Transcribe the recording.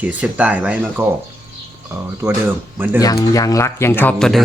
ขีดเส้นใต้ไว้มันก็ตัวเดิมเหมือนเดิม ยังรักยังชอบตัวเดิม